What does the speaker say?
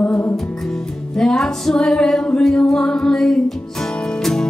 That's where everyone lives.